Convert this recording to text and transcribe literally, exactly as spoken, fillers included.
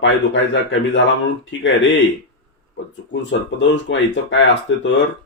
पाय दुखायचा कमी झाला म्हणून ठीक आहे रे, पण चुकून सर्पदंश किंवा इतर काय असते तर?